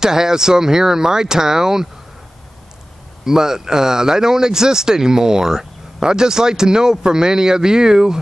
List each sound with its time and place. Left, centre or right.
0.0 s speech: centre
3.3 s speech: centre